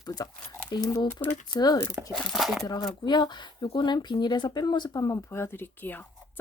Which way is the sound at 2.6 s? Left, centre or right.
Left.